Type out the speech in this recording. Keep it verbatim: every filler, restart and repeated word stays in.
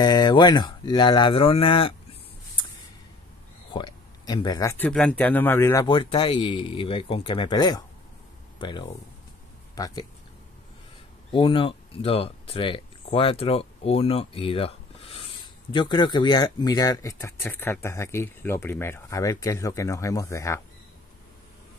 Eh, bueno, la ladrona... Joder, en verdad estoy planteándome abrir la puerta y, y ver con qué me peleo. Pero, ¿para qué? uno, dos, tres, cuatro, uno y dos. Yo creo que voy a mirar estas tres cartas de aquí lo primero, a ver qué es lo que nos hemos dejado.